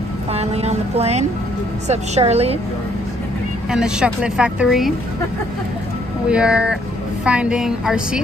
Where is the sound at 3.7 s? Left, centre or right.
Centre.